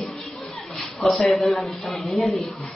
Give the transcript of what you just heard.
Cosa de la mesa mia, dico.